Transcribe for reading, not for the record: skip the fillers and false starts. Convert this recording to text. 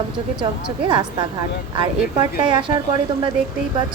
চকচকে চকচকে রাস্তাঘাট। আর এপারটায় আসার পরে তোমরা দেখতেই পাচ্ছ।